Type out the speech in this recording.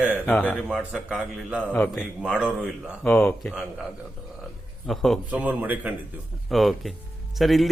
Repair ಮಾಡ್ಸಕ್ ಆಗ್ಲಿಲ್ಲ, ಈಗ ಮಾಡೋರು ಇಲ್ಲ. ಹಂಗಾಗಿ ಅದು ಅಲ್ಲಿ ಸುಮ್ಮನೆ ಮಡಿಕೊಂಡಿದ್ವಿ. ಓಕೆ ಸರ್, ಇಲ್ಲಿ.